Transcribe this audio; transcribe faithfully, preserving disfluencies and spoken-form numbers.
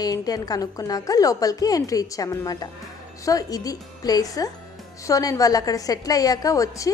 ఏంటి అని కనుక్కున్నాక లోపలికి ఎంట్రీ ఇచ్చామన్నమాట. సో ఇది ప్లేస్. సో నేను వాళ్ళు అక్కడ సెటిల్ అయ్యాక వచ్చి.